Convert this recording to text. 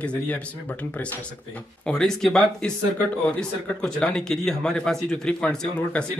के जरिए आप इसमें बटन प्रेस कर सकते हैं। और इसके बाद इस सर्किट और इस सर्किट को चलाने के लिए हमारे पास ये जो 3.7 वोल्ट का सेल।